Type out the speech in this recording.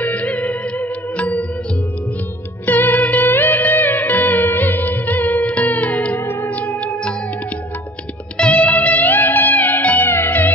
(no speech)